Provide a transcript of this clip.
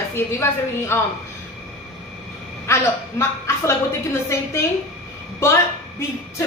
See if you guys are really, I know, I feel like we're thinking the same thing, but to